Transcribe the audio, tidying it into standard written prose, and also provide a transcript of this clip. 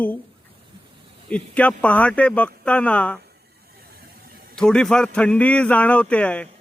इतक्या पहाटे बघताना थोडीफार थंडी जाणवते आहे.